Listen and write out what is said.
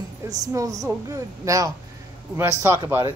It smells so good. Now, we must talk about it.